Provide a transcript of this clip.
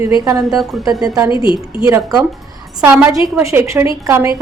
विवेकानंद कृतज्ञता निधीत ही रक्कम सामाजिक व शैक्षणिक कामे.